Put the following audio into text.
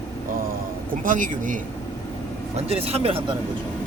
곰팡이균이 완전히 사멸한다는 거죠.